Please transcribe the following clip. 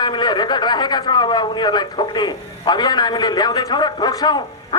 हामीले रेकर्ड राखेका छौँ। अब उनीहरूलाई ठोक्ने अभियान हामीले ल्याउँदैछौँ र ठोक्छौँ।